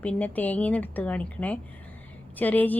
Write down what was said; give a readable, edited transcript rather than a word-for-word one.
പിന്നെ തേങ്ങയിൽ നിന്ന് എടുത്ത് കാണിക്കണേ. ചെറിയ.